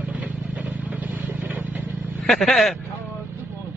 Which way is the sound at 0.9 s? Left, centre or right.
Right.